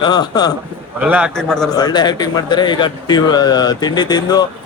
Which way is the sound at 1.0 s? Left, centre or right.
Centre.